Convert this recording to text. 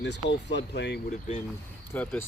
And this whole floodplain would have been purposed.